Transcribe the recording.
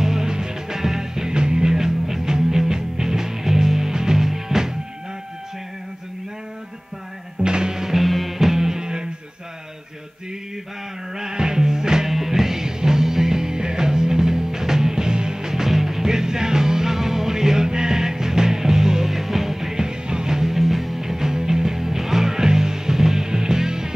Idea. Not to chance and not to fight. Just exercise your divine rights and play for me, yes. Get down on your axes and boogie for me on. All right.